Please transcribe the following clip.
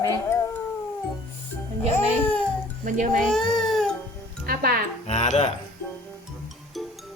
ไหม มันเยอะไหม มันเยอะไหม อาปาก หาด้วย